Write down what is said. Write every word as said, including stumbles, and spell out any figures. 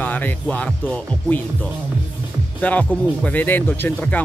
Quarto o quinto. Però comunque, vedendo il centrocampo